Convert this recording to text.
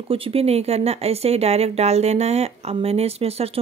कुछ भी नहीं करना, ऐसे ही डायरेक्ट डाल देना है। अब मैंने इसमें सरसों।